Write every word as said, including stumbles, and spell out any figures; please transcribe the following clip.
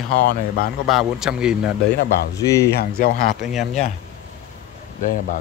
Ho này bán có ba bốn trăm nghìn là đấy là Bảo Duy, hàng gieo hạt anh em nhá. Đây là Bảo.